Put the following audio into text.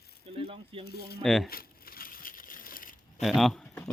ก็เลยลองเสี่ยงดวงมา เออ เออ เอา